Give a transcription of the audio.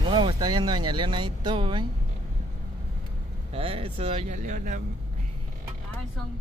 Nuevo, está viendo doña Leona ahí todo, ¿eh? Eso, doña Leona. Ay, son.